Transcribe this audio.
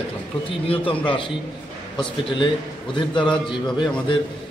দেখলাম প্রতিনিয়ত আমরা আসি হসপিটালে, ওদের দ্বারা যেভাবে আমাদের।